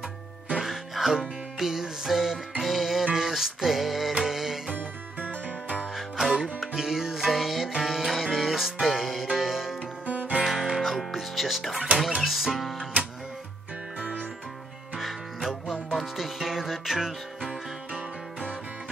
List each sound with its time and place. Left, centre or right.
0.7 s music: centre
5.9 s music: centre
10.0 s music: right
10.4 s music: centre
15.0 s music: centre